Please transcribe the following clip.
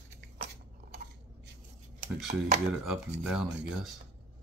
Make sure you get it up and down, I guess.